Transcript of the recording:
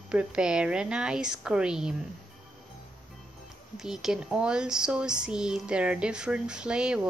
Prepare an ice cream. We can also see there are different flavors.